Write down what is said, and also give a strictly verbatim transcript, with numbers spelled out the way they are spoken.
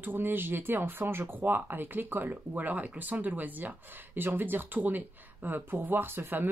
Retourner, j'y étais enfant, je crois, avec l'école ou alors avec le centre de loisirs. Et j'ai envie d'y retourner euh, pour voir ce fameux